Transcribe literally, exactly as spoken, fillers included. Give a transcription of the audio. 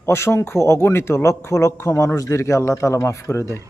অসংখ্য অগণিত লক্ষ লক্ষ মানুষদেরকে আল্লাহ তাআলা মাফ করে দেয়।